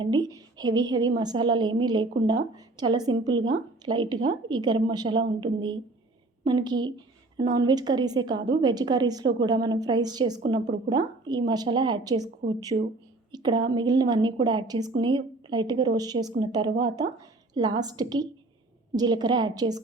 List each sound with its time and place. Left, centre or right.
0.0 s a woman's voice: centre
12.7 s a woman's voice: right
13.3 s speech: centre